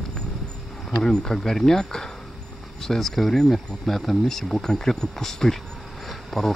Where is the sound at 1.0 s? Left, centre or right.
Centre.